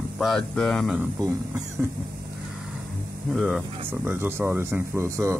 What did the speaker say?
Back then, and boom. Yeah, so that's just how this thing flows. So.